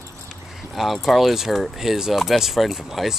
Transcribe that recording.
Carl is his best friend from high